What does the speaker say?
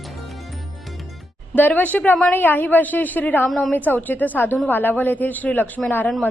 दरवर्षीप्रमाणे याही वर्षी श्री रामनवमीचं औचित्य साधून वालावल येथील श्री लक्ष्मीनारायण.